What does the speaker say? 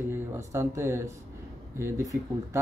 Bastantes dificultades.